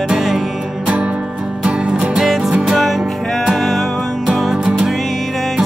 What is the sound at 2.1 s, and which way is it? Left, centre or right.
Music, centre.